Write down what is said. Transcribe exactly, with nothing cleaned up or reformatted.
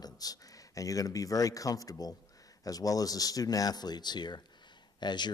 And you're going to be very comfortable, as well as the student athletes here, as you're